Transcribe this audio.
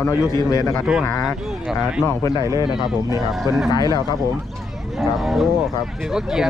เนาะอยู่ศรีสมเด็จนะครับโทรหา น้องเพิ่นได้เลยนะครับผมนี่ครับเพิ่นขายแล้วครับผม ครับโอ้ครับ ถือว่าเกียร์